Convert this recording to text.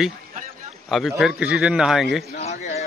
अभी फिर किसी दिन नहाएंगे।